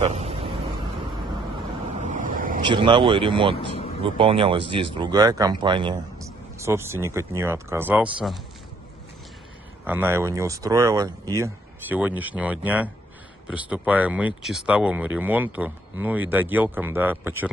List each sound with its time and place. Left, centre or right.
0.0 s vehicle: centre
2.0 s speech: right; by 8.4 s centre
9.8 s speech: centre